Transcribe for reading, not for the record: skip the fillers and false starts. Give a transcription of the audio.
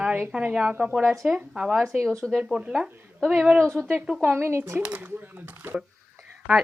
আর এখানে জামা কাপড় আছে, আবার সেই ওষুধের পোটলা। তবে এবারে ওষুধটা একটু কমই নিচ্ছি। আর।